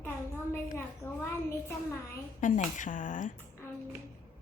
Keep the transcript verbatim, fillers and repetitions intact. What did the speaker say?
แต่ก็ไม่อยากก็ว่านี้ใช่ไหม อันไหนคะ อัน